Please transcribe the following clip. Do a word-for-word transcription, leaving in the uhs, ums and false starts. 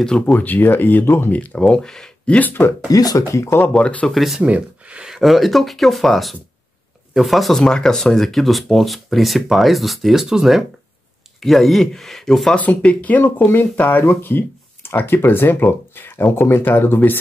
Por dia e dormir, tá bom? Isto, isso aqui colabora com o seu crescimento. Uh, então, o que que eu faço? Eu faço as marcações aqui dos pontos principais dos textos, né? E aí, eu faço um pequeno comentário aqui. Aqui, por exemplo, ó, é um comentário do versículo.